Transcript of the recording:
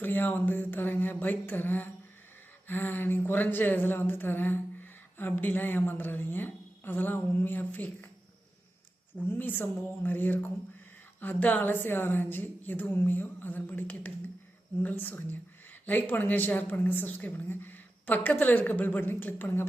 ஃப்ரீயாக வந்து தரேங்க, பைக் தரேன், நீங்கள் குறைஞ்ச இதில் வந்து தரேன் அப்படிலாம் ஏமாந்துடாதீங்க. அதெல்லாம் உண்மையாக ஃபேக். உண்மை சம்பவம் நிறைய இருக்கும். அதை அலசி ஆராய்ஞ்சு எது உண்மையோ அதன்படி கேட்டுங்க. உங்கள் சுகன்யா. லைக் பண்ணுங்கள், ஷேர் பண்ணுங்கள், சப்ஸ்கிரைப் பண்ணுங்கள். பக்கத்தில் இருக்க பெல் பட்டனையும் கிளிக் பண்ணுங்கள்.